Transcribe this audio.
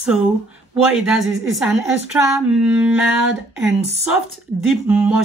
So what it does is it's an extra mild and soft deep.